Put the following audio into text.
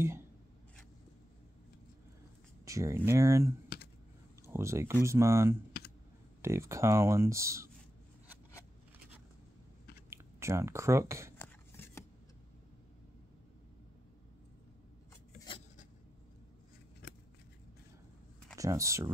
Jerry Narron, Jose Guzman, Dave Collins, John Crook, John.